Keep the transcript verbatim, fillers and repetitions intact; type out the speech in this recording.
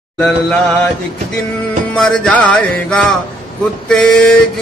अल्लाह एक दिन मर जाएगा कुत्ते।